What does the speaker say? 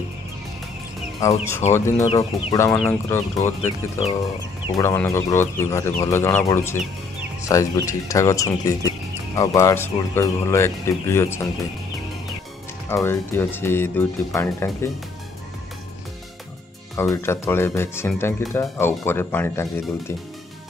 ଆଉ 6 ଦିନର କୁକୁଡ଼ାମାନଙ୍କର ଗ୍ରୋଥ୍ ଦେଖି ତ କୁକୁଡ଼ାମାନଙ୍କ ଗ୍ରୋଥ୍ ବି ଭାରି ଭଲ ଜଣାପଡ଼ୁଛି, ସାଇଜ୍ ବି ଠିକ୍ଠାକ୍ ଅଛନ୍ତି ଆଉ ବାର୍ଡ଼ସ୍ ଗୁଡ଼ିକ ବି ଭଲ ଆକ୍ଟିଭ୍ ବି ଅଛନ୍ତି। ଆଉ ଏଇଠି ଅଛି ଦୁଇଟି ପାଣି ଟାଙ୍କି, ଆଉ ଏଇଟା ତଳେ ଭ୍ୟାକ୍ସିନ୍ ଟାଙ୍କିଟା ଆଉ ଉପରେ ପାଣି ଟାଙ୍କି ଦୁଇଟି।